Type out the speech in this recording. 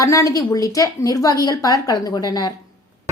கருணாநிதி உள்ளிட்ட நிர்வாகிகள் பலர் கலந்து கொண்டனர்.